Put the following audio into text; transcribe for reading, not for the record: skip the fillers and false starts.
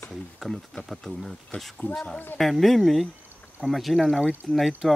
Sasa hivi kama tutapata umeme tutashukuru sana. Mimi kwa majina naitwa.